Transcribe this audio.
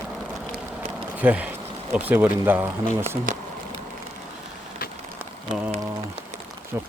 이렇게 없애버린다 하는 것은 조금.